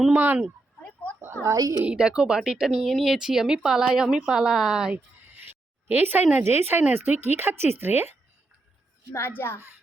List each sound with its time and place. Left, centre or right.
0.1 s speech: right
1.4 s a woman's voice: left
1.8 s speech: centre
5.3 s a sound: right
6.3 s speech: right
9.1 s a child's voice: left